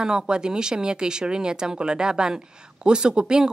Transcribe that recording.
Wa kuadhimisha miaka 20 ya tamko la Durban kuhusu kupinga.